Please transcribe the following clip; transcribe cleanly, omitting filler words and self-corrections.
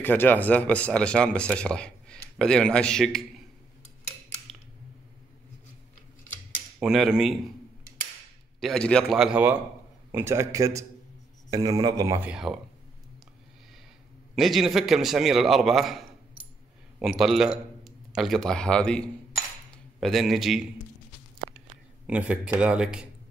جاهزة بس علشان بس أشرح. بعدين نعشق ونرمي لأجل يطلع الهواء، ونتأكد أن المنظم ما فيه هواء. نجي نفك المسامير الأربعة ونطلع القطعة هذه، بعدين نجي نفك كذلك.